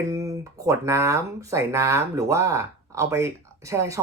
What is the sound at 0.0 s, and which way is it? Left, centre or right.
Speech, centre.